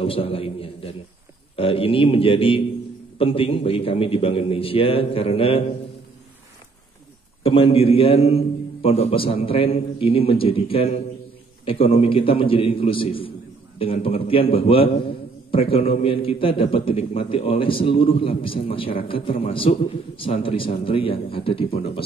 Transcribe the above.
Usaha lainnya. Dan ini menjadi penting bagi kami di Bank Indonesia karena kemandirian pondok pesantren ini menjadikan ekonomi kita menjadi inklusif, dengan pengertian bahwa perekonomian kita dapat dinikmati oleh seluruh lapisan masyarakat, termasuk santri-santri yang ada di pondok pesantren.